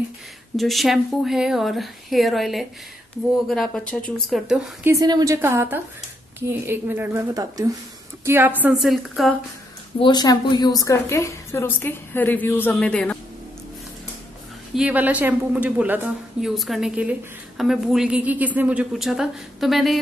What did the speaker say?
जो शैम्पू है और हेयर ऑयल है वो अगर आप अच्छा चूज करते हो, किसी ने मुझे कहा था कि एक मिनट में बताती हूँ कि आप सनसिल्क का वो शैम्पू यूज करके फिर उसके रिव्यूज हमें देना। ये वाला शैम्पू मुझे बोला था यूज करने के लिए, अब मैं भूल गई कि किसने मुझे पूछा था, तो मैंने।